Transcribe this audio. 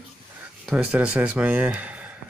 तो इस तरह से इसमें ये।